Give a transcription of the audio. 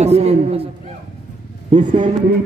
Yan. Score.